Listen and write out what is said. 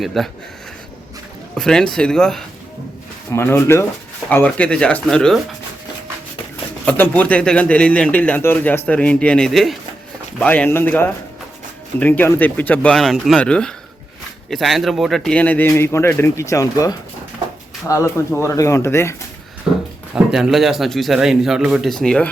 Friends ఇదిగో మనోళ్ళు ఆ వర్క్ అయితే చేస్తున్నారు. మొత్తం పూర్తి అయితే కానీ తెలియదు అంటే వీళ్ళు ఎంతవరకు చేస్తారు ఏంటి అనేది. బాగా ఎండ ఉందిగా, డ్రింక్ ఏమైనా తెప్పించబ్బా అని అంటున్నారు. ఈ సాయంత్రం పూట టీ అనేది ఏమి ఇవ్వకుండా డ్రింక్ ఇచ్చామనుకో చాలా కొంచెం ఊరటగా ఉంటుంది. అంత ఎండలో చేస్తున్నా చూసారా ఎన్ని చోట్ల పెట్టేసినాయో.